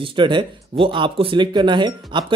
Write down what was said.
Registered है वो आपको सिलेक्ट करना है। आपका।